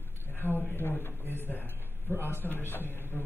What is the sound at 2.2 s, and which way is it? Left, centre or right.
Speech, left.